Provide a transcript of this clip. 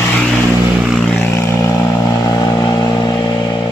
(no speech)